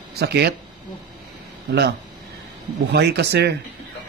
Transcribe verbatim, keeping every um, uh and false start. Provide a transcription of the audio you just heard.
Sakit? Wala. Buhay ka, sir.